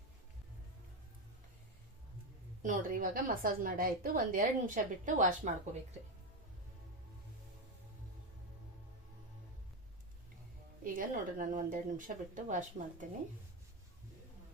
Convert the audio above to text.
ನೋಡ್ರಿ, ಇವಾಗ ಮಸಾಜ್ ಮಾಡಾಯ್ತು. 1-2 ನಿಮಿಷ ಬಿಟ್ಟು ವಾಶ್ ಮಾಡ್ಕೋಬೇಕ್ರಿ. ಈಗ ನೋಡ್ರಿ, ನಾನು 1-2 ನಿಮಿಷ ಬಿಟ್ಟು ವಾಶ್ ಮಾಡ್ತೀನಿ.